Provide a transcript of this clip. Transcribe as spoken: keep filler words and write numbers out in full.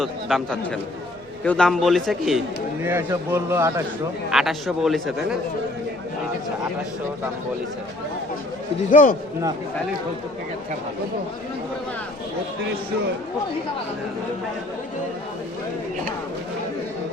দাম চাচ্ছেন? কেউ দাম বলেছে কি? নিয়ে এসে বললো আঠাশশো। আঠাশশো বলেছে, তাই না? আচ্ছা, আঠাশশো দাম বলেছে। না। বত্রিশশো।